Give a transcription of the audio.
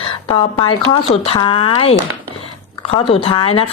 ต่อไปข้อสุดท้าย ข้อสุดท้ายนะคะ